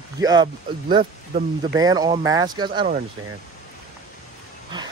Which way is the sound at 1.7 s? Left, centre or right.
Centre.